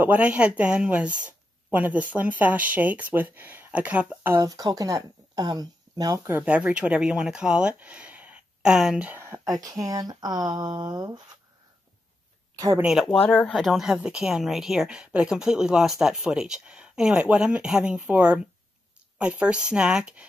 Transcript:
But what I had then was one of the SlimFast shakes with a cup of coconut milk or beverage, whatever you want to call it, and a can of carbonated water. I don't have the can right here, but I completely lost that footage. Anyway, what I'm having for my first snack